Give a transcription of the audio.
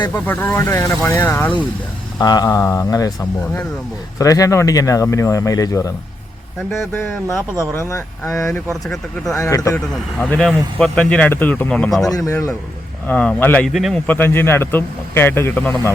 ഇപ്പൊ പെട്രോൾ വണ്ടി എങ്ങനെ പണിയാൻ ആളുമില്ല. ആ, അങ്ങനെ ഒരു സംഭവം. അങ്ങനെ ഒരു സംഭവം. സുരേഷേന്റെ വണ്ടിക്ക് എന്നാ കമ്പനി മൈലേജ് പറയുന്നത്? എന്റെ അത് 40-ാ പറയുന്നത്. അതിന് കുറച്ചൊക്കെ കിട്ടും, അതിനടുത്ത് കിട്ടുന്നുണ്ട്. അതിന് 35-നടുത്ത് കിട്ടുന്നുണ്ടെന്നാ? 35-ന് മേളിലേ ഉള്ളൂ. ആ, അല്ല, ഇതിന് 35-നടുത്തും ഒക്കെ ആയിട്ട് കിട്ടുന്നുണ്ടെന്നാ.